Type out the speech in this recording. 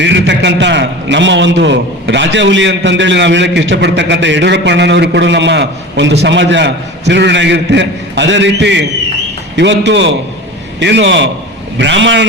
ನೀಡಿರ್ತಕ್ಕಂಥ ನಮ್ಮ ಒಂದು ರಾಜ ಹುಲಿ ಅಂತಂದೇಳಿ ನಾವು ಹೇಳಕ್ಕೆ ಇಷ್ಟಪಡ್ತಕ್ಕಂಥ ಯಡಿಯೂರಪ್ಪ ಅಣ್ಣನವರು ಕೂಡ ನಮ್ಮ ಒಂದು ಸಮಾಜ ಚಿರಋಣಿಯಾಗಿರುತ್ತೆ. ಅದೇ ರೀತಿ ಇವತ್ತು ಏನು ಬ್ರಾಹ್ಮಣ.